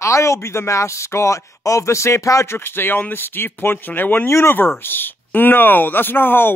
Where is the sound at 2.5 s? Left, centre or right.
Left.